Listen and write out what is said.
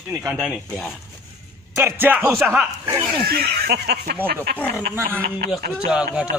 Ini kandani. Ya. Kerja usaha. Semua udah pernah. Iya, kerja nggak ada.